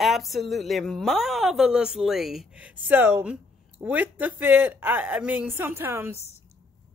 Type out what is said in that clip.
Absolutely marvelously. So with the fit, I mean, sometimes